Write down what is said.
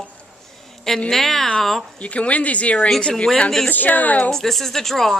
And now you can win these earrings. You can win these earrings. This is the draw.